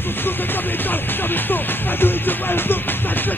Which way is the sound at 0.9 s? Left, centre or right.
Left.